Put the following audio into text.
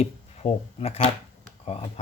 16 นะครับ ขออภัย